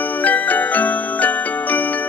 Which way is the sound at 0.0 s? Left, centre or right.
Left.